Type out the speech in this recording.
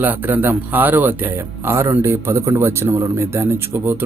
గ్రంథం 6వ అధ్యాయం 6 నుండి 11 వచనములను మేము ధ్యానించుకోబోతున్నాం.